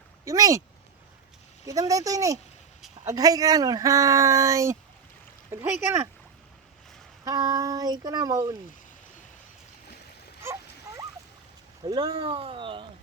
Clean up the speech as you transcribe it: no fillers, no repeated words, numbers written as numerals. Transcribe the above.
Yumi! Kitam daytoy ni. Ag-hi ka nun. Hi! Ag-hi ka na. Hi! Ka na maun. Hello!